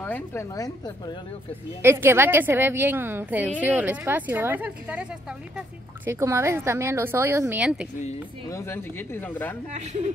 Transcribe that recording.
No entra, no entra, pero yo digo que sí. Es que va que se ve bien reducido el espacio, ¿va? Tal vez al quitar esas tablitas, sí. Sí, como a veces también los hoyos mienten. Sí, unos son chiquitos y son grandes.